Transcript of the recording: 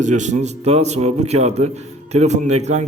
Yazıyorsunuz. Daha sonra bu kağıdı telefonun ekran